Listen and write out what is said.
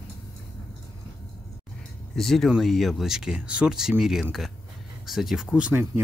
Зеленые яблочки, сорт Семиренко. Кстати, вкусные, мне.